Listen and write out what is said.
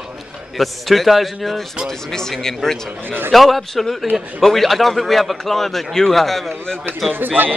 But 2,000 years? That is what is missing in Britain, you know. Oh, absolutely. Yeah. But I don't think we have a climate you have. We have a little bit of the